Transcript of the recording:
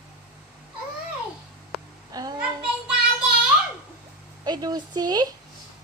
เอ้ย เออ มันเป็นตาแดง ไปดูสิ